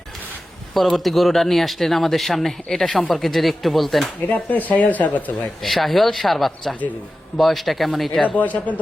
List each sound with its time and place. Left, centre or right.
0.7 s speech: centre
4.3 s speech: left
5.6 s speech: centre
8.2 s speech: left